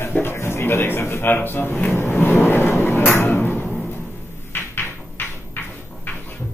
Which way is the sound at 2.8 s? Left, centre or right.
Left.